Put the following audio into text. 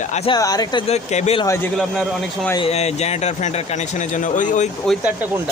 আচ্ছা, আরেকটা যে কেবল হয় যেগুলো আপনার অনেক সময় জেনারেটর ফেনারেটর কানেকশনের জন্য, ওই তারটা কোনটা?